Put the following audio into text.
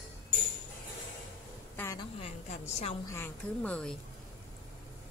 Ta đã hoàn thành xong hàng thứ 10.